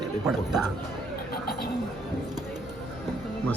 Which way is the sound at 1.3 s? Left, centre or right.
Left.